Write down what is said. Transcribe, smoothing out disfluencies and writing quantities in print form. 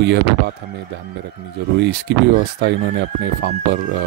यह भी बात हमें ध्यान में रखनी ज़रूरी। इसकी भी व्यवस्था इन्होंने अपने फार्म पर।